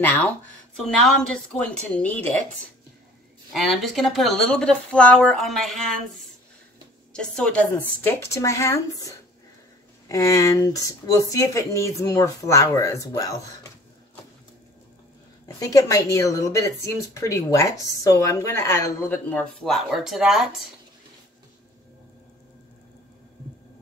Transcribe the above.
Now. So now I'm just going to knead it, and I'm just going to put a little bit of flour on my hands just so it doesn't stick to my hands. And we'll see if it needs more flour as well. I think it might need a little bit. It seems pretty wet, so I'm going to add a little bit more flour to that.